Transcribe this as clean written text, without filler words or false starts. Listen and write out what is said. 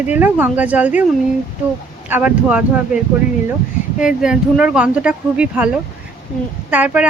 দিল গঙ্গা জল দিয়ে, উনি একটু আবার ধোয়া ধোয়া বের করে নিল। ধুনোর গন্ধটা খুবই ভালো। তারপরে।